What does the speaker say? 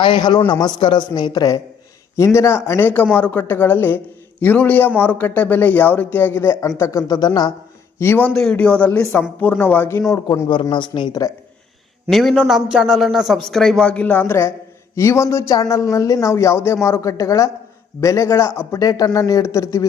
Hi, hello, ನಮಸ್ಕಾರ ಸ್ನೇಹಿತರೆ. ಇಂದಿನ ಅನೇಕ ಮಾರುಕಟ್ಟೆಗಳಲ್ಲಿ ಈರುಳ್ಳಿಯ ಮಾರುಕಟ್ಟೆ ಬೆಲೆ ಯಾವ ರೀತಿಯಾಗಿದೆ ಅಂತಕ್ಕಂಥದ್ದನ್ನು ಈ ಒಂದು ವಿಡಿಯೋದಲ್ಲಿ ಸಂಪೂರ್ಣವಾಗಿ ನೋಡ್ಕೊಂಡು ಬರೋಣ ಸ್ನೇಹಿತರೆ. ನೀವಿನ್ನೂ ನಮ್ಮ ಚಾನಲನ್ನು ಸಬ್ಸ್ಕ್ರೈಬ್ ಆಗಿಲ್ಲ ಅಂದರೆ ಈ ಒಂದು ಚಾನಲ್ನಲ್ಲಿ ನಾವು ಯಾವುದೇ ಮಾರುಕಟ್ಟೆಗಳ ಬೆಲೆಗಳ ಅಪ್ಡೇಟನ್ನು ನೀಡ್ತಿರ್ತೀವಿ.